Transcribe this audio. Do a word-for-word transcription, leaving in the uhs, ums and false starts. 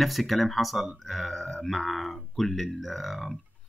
نفس الكلام حصل مع كل.